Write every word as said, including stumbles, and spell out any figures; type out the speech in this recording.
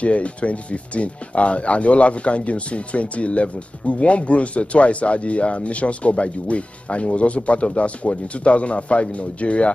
Year in twenty fifteen uh, and the All-African Games in twenty eleven. We won bronze uh, twice at the um, Nations Cup, by the way, and he was also part of that squad in two thousand five in Algeria.